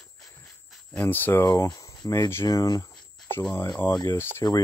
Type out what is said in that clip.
And so May, June, July, August, here we